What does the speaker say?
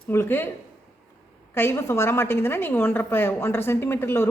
உங்களுக்கு கைவசம் வர மாட்டேங்குதுன்னா நீங்கள் 1.5 சென்டிமீட்டரில் ஒரு